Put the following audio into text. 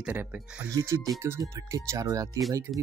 तरह पे। और ये चीज देख के उसके फटके चार हो जाती है भाई, क्योंकि।